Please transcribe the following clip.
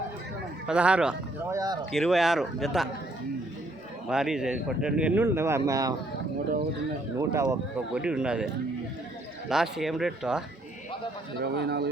16, 26 జత. భారీ పొట్టేళ్ళు ఎన్ని ఉన్నాయి? 101 ఉన్నది. లాస్ట్ ఏం రేటు? 24.